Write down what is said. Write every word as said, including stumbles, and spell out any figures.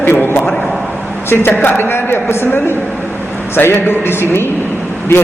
Rumah dia. Saya cakap dengan dia personally. Saya duduk di sini, dia.